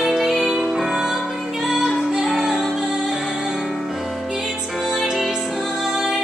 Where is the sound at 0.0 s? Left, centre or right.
Centre.